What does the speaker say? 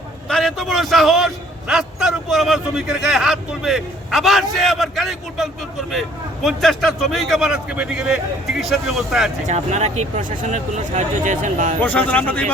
তার এত বড় সাহস, রাস্তার উপর আমার শ্রমিকের গায়ে হাত তুলবে, আবার সে আবার গাড়ি ভাঙচুর করবে। 50টা শ্রমিক আমার আজকে মেডিকেলে চিকিৎসাধীন অবস্থায় আছে। আচ্ছা, আপনারা কি প্রশাসনের কোনো সাহায্য চেয়েছেন বা প্রশাসন আমরা।